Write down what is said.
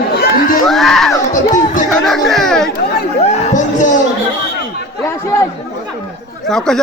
विजय आता 30 सेकंद. पंच. सावकाश.